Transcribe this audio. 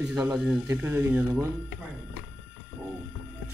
뜻이 달라지는 대표적인 녀석은? Turn. 오.